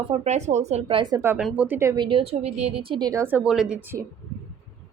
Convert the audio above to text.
Offer price, wholesale প্রাইসে পাবেন। প্রতিটা ভিডিও ছবি দিয়ে দিচ্ছি, ডিটেলসে বলে দিচ্ছি।